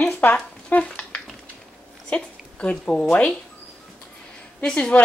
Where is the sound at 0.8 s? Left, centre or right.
Left.